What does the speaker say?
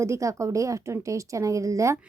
ಗೋಧಿ ಹಾಕೋಬಿಡಿ, ಅಷ್ಟೊಂದು ಟೇಸ್ಟ್ ಚೆನ್ನಾಗಿರಲಿಲ್ಲ.